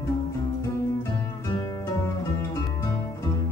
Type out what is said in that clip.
(no speech)